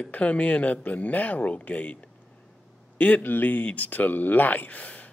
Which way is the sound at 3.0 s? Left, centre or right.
Left.